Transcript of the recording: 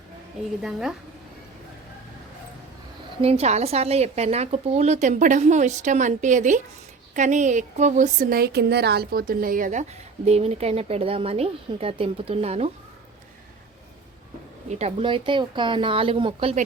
ఈ విధంగా నేను చాలాసార్లు చెప్పాను, నాకు పూలు తెంపడము ఇష్టం అనిపించేది, కానీ ఎక్కువ పూస్తున్నాయి, కింద రాలిపోతున్నాయి కదా, దేవునికైనా పెడదామని ఇంకా తెంపుతున్నాను. ఈ టబ్బులో అయితే ఒక 4 మొక్కలు.